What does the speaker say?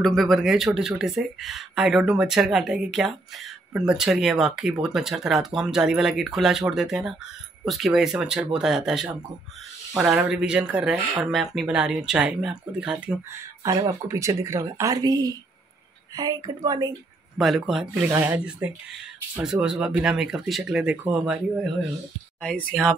डुम्बे बन गए छोटे छोटे से। I don't know मच्छर काटा है कि क्या, बट मच्छर ही है वाकई, बहुत मच्छर था रात को। हम जाली वाला गेट खुला छोड़ देते हैं ना, उसकी वजह से मच्छर बहुत आ जाता है शाम को। और आरव रिवीजन कर रहा है और मैं अपनी बना रही हूँ चाय। मैं आपको दिखाती हूँ। आरव आपको पीछे दिख रहा होगा। RV hi, good morning. बालों को हाथ नहीं लगाया जिसने। और सुबह सुबह बिना मेकअप की शक्लें देखो हमारी, ओए होए होए। गाइस यहाँ।